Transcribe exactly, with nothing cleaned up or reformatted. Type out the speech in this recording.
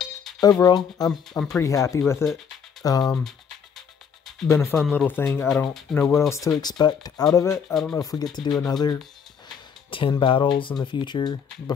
Overall, I'm I'm pretty happy with it. Um, been a fun little thing. I don't know what else to expect out of it. I don't know if we get to do another ten battles in the future.